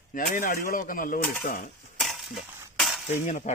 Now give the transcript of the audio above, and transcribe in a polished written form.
ഞാനിതിന് അടിവളമൊക്കെ നല്ലപോലെ ഇഷ്ടമാണ്. ഇങ്ങനെ.